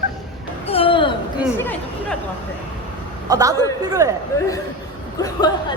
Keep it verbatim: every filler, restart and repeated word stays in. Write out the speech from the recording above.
조금 그 시간이 좀 필요할 것 같아. 아, 나도 필요해. 부끄러워하지.